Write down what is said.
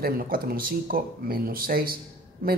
3, menos 4, menos 5, menos 6, menos